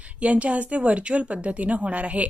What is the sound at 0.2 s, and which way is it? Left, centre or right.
A woman's voice, right.